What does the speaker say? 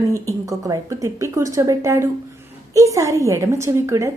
ఇంకొక వైపు తిప్పి కూర్చోబెట్టాడు. ఈసారి ఎడమ చెవి కూడా.